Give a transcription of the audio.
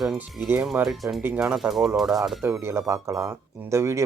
Friends, இதே மாதிரி ட்ரெண்டிங்கான தகவலோட அடுத்த வீடியோவில் பார்க்கலாம். இந்த வீடியோ.